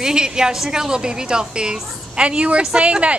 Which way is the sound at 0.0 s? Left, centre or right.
Centre.